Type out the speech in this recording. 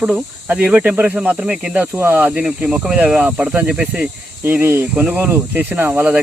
అది 20 టెంపరేచర్ మాత్రమే కింద దీనికి మొక్క మీద పడుతుందని చెప్పేసి ఇది కొనుగోలు చేసిన వాళ్ళ దగ్గర.